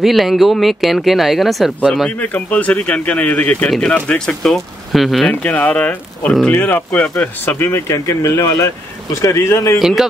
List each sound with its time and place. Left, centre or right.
0.0 s speech: centre
2.0 s speech: left
4.5 s speech: centre
5.3 s speech: left
7.4 s speech: left
7.9 s speech: left
9.8 s a man's voice: centre